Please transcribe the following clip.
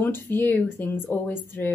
Don't view things always through.